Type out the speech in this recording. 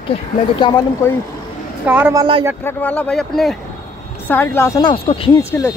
नहीं तो क्या मालूम कोई कार वाला या ट्रक वाला भाई अपने साइड ग्लास है ना उसको खींच के लेके।